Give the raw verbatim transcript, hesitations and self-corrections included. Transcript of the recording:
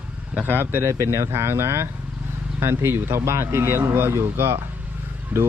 นะครับ จะได้เป็นแนวทางนะ ท่านที่อยู่ทางบ้านที่เลี้ยงวัวอยู่ก็ ดู